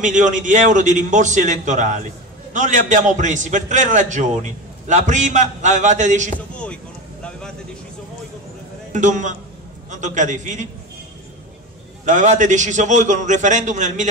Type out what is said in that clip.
Milioni di euro di rimborsi elettorali. Non li abbiamo presi per tre ragioni. La prima l'avevate deciso voi con un referendum, non toccate i fili, l'avevate deciso voi con un referendum nel